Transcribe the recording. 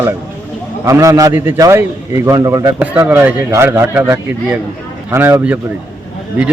লাগবে। আমরা না দিতে চাই এই গন্ডগোলটা চেষ্টা করা হয়েছে, ঘাড় ধাক্কা ধাক্কি দিয়ে থানায় অভিযোগ করেছি। বিডিও।